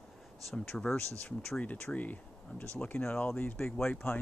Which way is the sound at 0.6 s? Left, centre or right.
Centre.